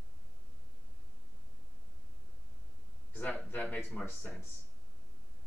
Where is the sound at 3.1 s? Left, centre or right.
Left.